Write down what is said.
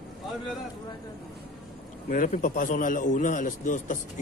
Mahirap yung papasok na alauna, alas 2, tas.